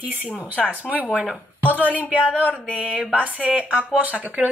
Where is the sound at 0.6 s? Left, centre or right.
Right.